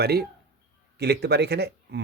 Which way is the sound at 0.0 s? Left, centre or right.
Right.